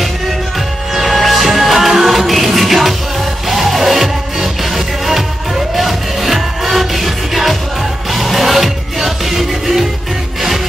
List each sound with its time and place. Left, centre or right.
0.9 s music: centre